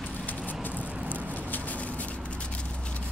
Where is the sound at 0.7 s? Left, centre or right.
Right.